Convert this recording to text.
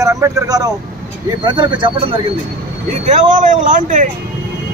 అంబేద్కర్ గారు ఈ ప్రజలకు చెప్పడం జరిగింది. ఈ దేవాలయం లాంటి.